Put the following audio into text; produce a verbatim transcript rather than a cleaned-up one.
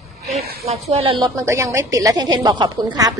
นี่มาช่วยแล้วรถมันก็ยังไม่ติดแล้วเทนเทนบอกขอบคุณครับ